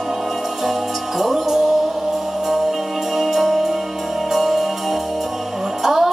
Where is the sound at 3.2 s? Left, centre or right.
Centre.